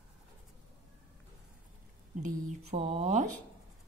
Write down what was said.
D for.